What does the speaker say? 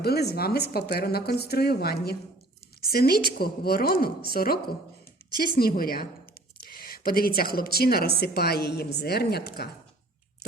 Робили з вами з паперу на конструюванні? Синичку, ворону, сороку чи снігуря? Подивіться, хлопчина розсипає їм зернятка.